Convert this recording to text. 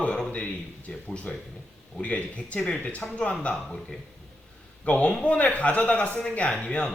여러분들이 이제 볼 수가 있겠네. 우리가 이제 객체 배울 때 참조한다 뭐 이렇게. 그러니까 원본을 가져다가 쓰는 게 아니면.